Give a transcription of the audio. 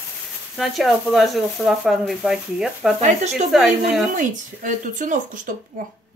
Сначала положила целлофановый пакет, потом а это чтобы его не мыть, эту циновку, чтобы...